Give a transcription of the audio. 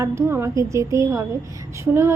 বাধ্য, আমাকে যেতেই হবে। শুনে।